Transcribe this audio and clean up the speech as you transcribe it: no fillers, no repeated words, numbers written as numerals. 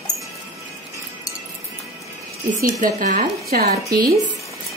इसी प्रकार 4 पीस।